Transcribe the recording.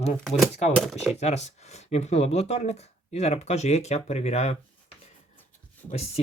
Кому буде цікаво, то пишіть. Зараз вімкну лабораторник і зараз покажу, як я перевіряю ось ці.